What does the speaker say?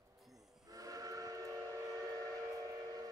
Okay.